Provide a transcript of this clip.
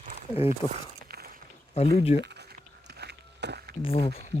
Этот. А люди в